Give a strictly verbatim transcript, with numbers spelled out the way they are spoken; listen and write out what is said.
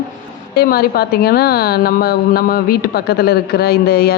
அதே மாதிரி பார்த்திங்கன்னா நம்ம நம்ம வீட்டு பக்கத்தில் இருக்கிற இந்த.